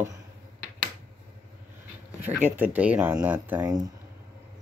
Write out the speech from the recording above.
I forget the date on that thing.